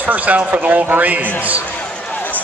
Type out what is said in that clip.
First down for the Wolverines.